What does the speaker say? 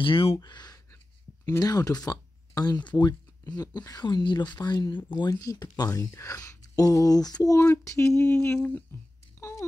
You now to find four. Now I need to find what I need to find. Oh, 14.